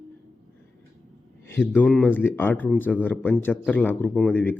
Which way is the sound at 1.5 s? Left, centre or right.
Centre.